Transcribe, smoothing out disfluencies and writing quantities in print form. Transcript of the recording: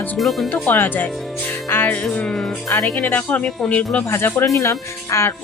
কাজগুলো কিন্তু করা যায়। আর আর এখানে দেখো আমি পনিরগুলো ভাজা করে নিলাম। আর।